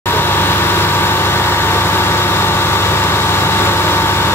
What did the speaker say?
(no speech)